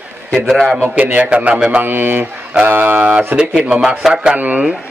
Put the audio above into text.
Cedera mungkin ya, karena memang sedikit memaksakan.